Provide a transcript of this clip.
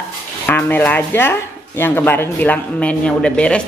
Amel aja yang kemarin bilang mennya udah beres.